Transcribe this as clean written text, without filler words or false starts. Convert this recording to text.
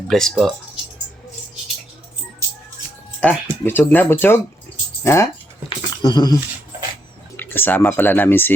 Bless po. Ah, butsog na, butsog. Ha? Kasama pala namin si